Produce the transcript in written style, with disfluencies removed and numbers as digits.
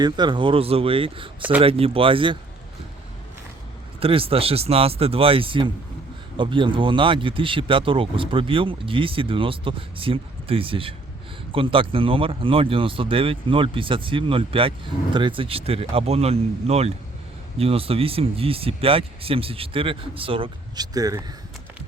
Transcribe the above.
Спринтер грузовий в середній базі 316, 2,7 об'єм двигуна 2005 року з пробігом 297 тисяч. Контактний номер 099 057 05 34 або 098 205 74 44.